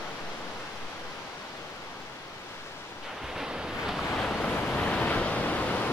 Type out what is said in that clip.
(no speech)